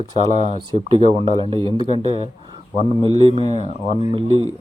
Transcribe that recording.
చాలా సేఫ్టీగా ఉండాలండి. ఎందుకంటే 1 మిల్లీ.